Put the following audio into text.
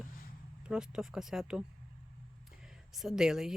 просто в касету садили.